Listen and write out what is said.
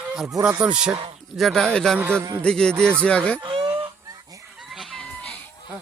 আর পুরাতন সেট যেটা, এটা আমি তো দেখিয়ে দিয়েছি আগে।